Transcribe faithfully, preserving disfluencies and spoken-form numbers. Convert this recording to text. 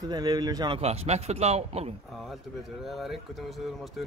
Við viljum sjá hana hvað, smekkfulla á morgun? Já, heldur betur. Ef það er einhvern tímann sem við þurfum að stuðning.